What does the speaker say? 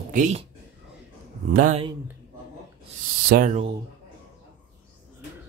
Okay. 9, 0.